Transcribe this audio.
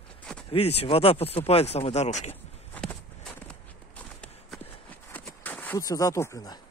Видите, вода подступает к самой дорожке. Тут все затоплено.